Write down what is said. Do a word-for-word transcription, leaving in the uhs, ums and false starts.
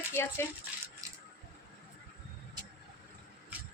কি আছে।